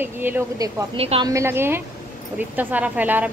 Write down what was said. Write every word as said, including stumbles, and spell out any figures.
ये लोग देखो अपने काम में लगे हैं और इतना सारा फैला रहा।